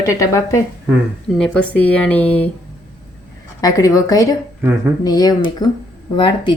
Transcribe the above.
બટેટા બાફે ને પછી આની આકડી વઘાર્યો ને એવું મીકું વાળતી.